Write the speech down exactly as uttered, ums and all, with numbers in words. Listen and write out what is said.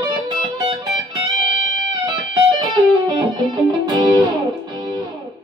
(no speech)